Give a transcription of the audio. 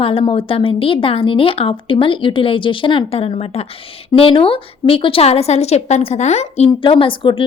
వాళ్ళం అవుతామండి. దానినే optimal utilisation అంటారనమాట. నేను మీకు చాలాసార్లు చెప్పాను కదా, ఇంట్లో మసిగుడ్డలు.